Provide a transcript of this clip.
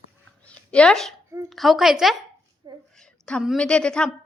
यश, खाऊ खायचंय? थांब, मी देते, थांब.